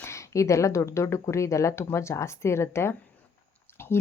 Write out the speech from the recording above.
ಇದೆಲ್ಲ ದೊಡ್ಡ ದೊಡ್ಡ ಕುರಿ, ಇದೆಲ್ಲ ತುಂಬ ಜಾಸ್ತಿ ಇರುತ್ತೆ.